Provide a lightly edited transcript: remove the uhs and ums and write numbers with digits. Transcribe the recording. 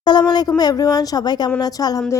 আসসালামু আলাইকুম এভরিওয়ান, সবাই কেমন আছো? আলহামদুলিল্লাহ।